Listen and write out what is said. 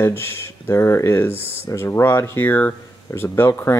There's a rod here, there's a bell crank.